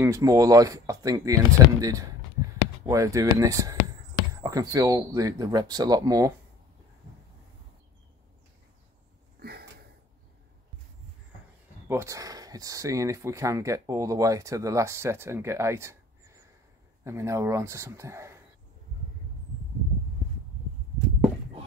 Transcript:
Seems more like, I think, the intended way of doing this. I can feel the reps a lot more. But it's seeing if we can get all the way to the last set and get 8. Then we know we're onto something.